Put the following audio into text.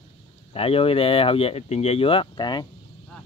Chạy vô để hậu vệ tiền về giữa cái.